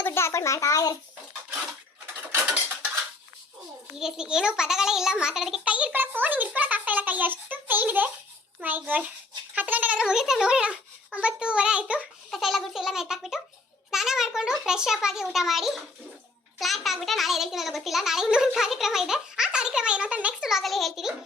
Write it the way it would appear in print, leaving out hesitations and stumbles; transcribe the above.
ಗುಡ್ಡೆ ಹಾಕೊಂಡು ಮಾಡ್ತಾ ಇದಾರೆ. ಸೀರಿಯಸ್ಲಿ, ಏನೋ ಪದಗಳೇ ಇಲ್ಲ ಮಾತಾಡೋದಕ್ಕೆ. ಕೈ ಹಿಡ್ಕೊಳಕ್, ಫೋನ್ ಹಿಂಗ್ ಹಿಡ್ಕೊಳಕ್ ಆಗ್ತಾ ಇಲ್ಲ, ಕೈ ಅಷ್ಟು ಪೇನ್ ಇದೆ. ಮೈ ಗಾಡ್. 10 ಗಂಟೆಗಾದ್ರೂ ಮುಗಿಯುತ್ತೆ ನೋಡೋಣ. 9:30 ಆಯ್ತು. ಕಸ ಎಲ್ಲ ಗುಡಿಸಿ ಎಲ್ಲ ಎತ್ತಾಕ್ಬಿಟ್ಟು, ಸ್ನಾನ ಮಾಡ್ಕೊಂಡು, ಫ್ರೆಶ್ ಅಪ್ ಆಗಿ, ಊಟ ಮಾಡಿ ಫ್ಲಾಟ್ ಆಗ್ಬಿಟ್ಟೆ. ನಾಳೆ ಎದ್ದೇಳ್ತೀನೋ ಗೊತ್ತಿಲ್ಲ. ನಾಳೆ ಇನ್ನೊಂದು ಕಾರ್ಯಕ್ರಮ ಇದೆ. ಆ ಕಾರ್ಯಕ್ರಮ ಏನು ಅಂತ ನೆಕ್ಸ್ಟ್ ವ್ಲಾಗಲ್ಲಿ ಹೇಳ್ತೀನಿ.